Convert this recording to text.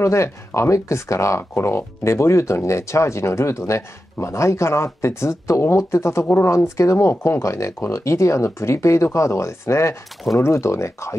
ので、アメックスからこのレボリュートにね、チャージのルートね、まあないかなってずっと思ってたところなんですけども、今回ね、このイデアのプリペイドカードがですね、このルートをね、開